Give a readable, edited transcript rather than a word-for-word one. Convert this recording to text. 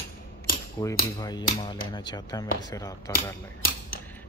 कोई भी भाई ये माल लेना चाहता है, मेरे से राब्ता कर ले।